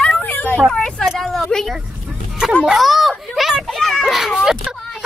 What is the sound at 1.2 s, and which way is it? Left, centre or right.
Speech, centre.